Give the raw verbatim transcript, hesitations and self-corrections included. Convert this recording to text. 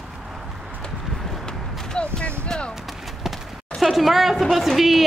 Go, Pen, go. So tomorrow's supposed to be